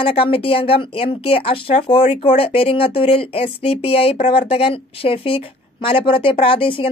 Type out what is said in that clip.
committee അംഗം MK Ashraf, Kozhikode പെരിങ്ങത്തൂരിൽ SDPI പ്രവർത്തകൻ ഷെഫീഖ്, മലപ്പുറത്തെ പ്രാദേശിക